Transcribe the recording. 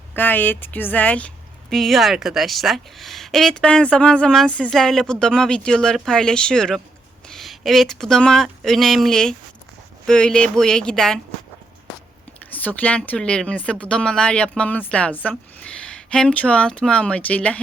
Gayet güzel büyüyor arkadaşlar. Evet, ben zaman zaman sizlerle budama videoları paylaşıyorum. Evet, budama önemli. Böyle boya giden sukulent türlerimizde budamalar yapmamız lazım. Hem çoğaltma amacıyla.